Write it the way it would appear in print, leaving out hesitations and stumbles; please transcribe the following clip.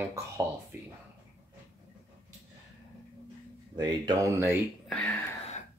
Coffee. They donate.